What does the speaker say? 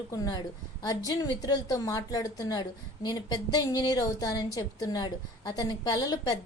చేరుకున్నాడు. అర్జున్ మిత్రులతో మాట్లాడుతున్నాడు. నేను పెద్ద ఇంజనీర్ అవుతానని చెబుతున్నాడు. అతని కలలు పెద్ద.